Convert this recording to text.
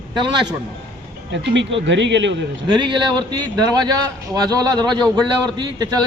त्याला नाही सोडणार. तुम्ही घरी गेले होते त्याच्या? घरी गेल्यावरती दरवाजा वाजवला, दरवाजा उघडल्यावरती त्याच्या.